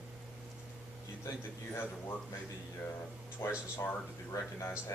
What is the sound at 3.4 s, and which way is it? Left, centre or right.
Speech, left.